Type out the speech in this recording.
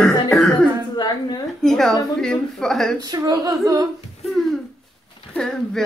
Ja nichts dazu zu sagen, ne? Ja, auf jeden Fall. Ich schwöre so. Wer